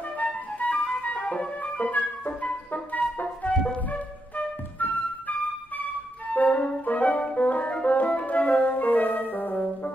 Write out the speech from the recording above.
(no speech)